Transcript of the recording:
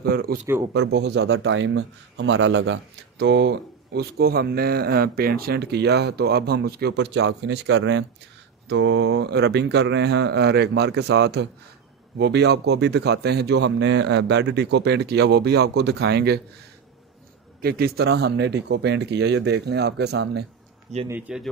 पर उसके ऊपर बहुत ज़्यादा टाइम हमारा लगा, तो उसको हमने पेंट शेंट किया। तो अब हम उसके ऊपर चाक फिनिश कर रहे हैं, तो रबिंग कर रहे हैं रेगमार के साथ। वो भी आपको अभी दिखाते हैं। जो हमने बेड डिको पेंट किया वो भी आपको दिखाएंगे कि किस तरह हमने डिको पेंट किया। ये देख लें आपके सामने, ये नीचे जो।